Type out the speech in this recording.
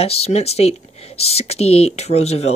S. Mint State 68 Roosevelt.